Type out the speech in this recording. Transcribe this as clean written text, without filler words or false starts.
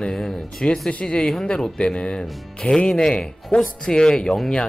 GS, CJ, 현대롯데는 개인의 호스트의 역량.